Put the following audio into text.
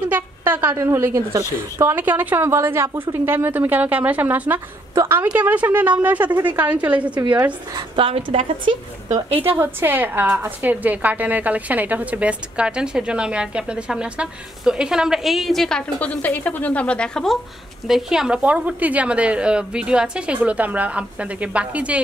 কিন্তু একটা কার্টেন হলেই কিন্তু চলে। তো অনেকে অনেক সময় বলে যে আপু শুটিং টাইমে তুমি কেন ক্যামেরার সামনে আসো না? তো আমি ক্যামেরার সামনে নাম নেওয়ার সাথে সাথে কারেন্ট চলে এসেছে ভিউয়ার্স। তো আমি একটু দেখাচ্ছি। তো এইটা হচ্ছে আজকের যে কার্টেনের কালেকশন, এটা হচ্ছে বেস্ট কার্টেন, সেজন্য আমি আর কি আপনাদের সামনে আসলাম। তো এখানে আমরা এই যে কার্টেন পর্যন্ত, এটা পর্যন্ত আমরা দেখাবো। দেখি আমরা পরবর্তী যে আমাদের ভিডিও আছে সেগুলোতে আমরা আপনাদেরকে বাকি যে